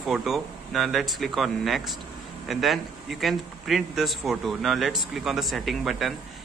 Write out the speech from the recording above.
Photo. Now let's click on next, and then you can print this photo. Now let's click on the setting button.